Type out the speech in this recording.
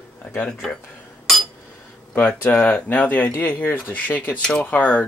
I got a drip. But now the idea here is to shake it so hard.